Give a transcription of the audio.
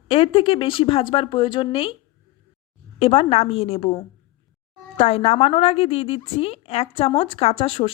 এর থেকে বেশি ভাজবার প্রয়োজন নেই। এবার নামিয়ে নেব। তাই নামানোর আগে দিয়ে দিচ্ছি 1 চামচ কাঁচা সর্ষে।